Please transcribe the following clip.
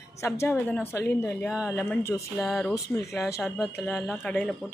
சப்ஜா விதை நான் சொல்லியிருந்தேன் இல்லையா, லெமன் ஜூஸில், ரோஸ் மில்கில், ஷர்பத்தில் எல்லாம் கடையில் போட்டு.